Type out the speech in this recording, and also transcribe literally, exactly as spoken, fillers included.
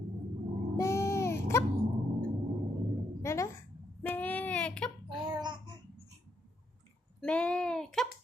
แม่ครับ แล้วนะแม่ครับ แม่ครับ